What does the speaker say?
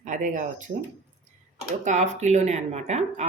అదే కావచ్చు. ఒక హాఫ్ కిలోనే అనమాట.